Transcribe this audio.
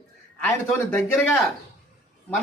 ఆయనతోని దగ్గరగా.